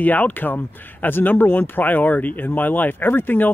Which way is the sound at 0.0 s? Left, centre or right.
Left.